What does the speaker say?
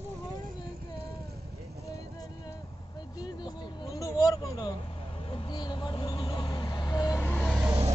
ఉండు, ఊరుకుండు.